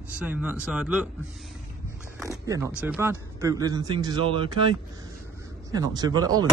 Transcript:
Same that side, look. Yeah, not too bad. Boot lid and things is all okay. Yeah, not too bad at all.